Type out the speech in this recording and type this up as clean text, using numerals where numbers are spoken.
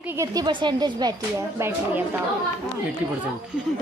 कितनी percentage battery है बताओ? 80%।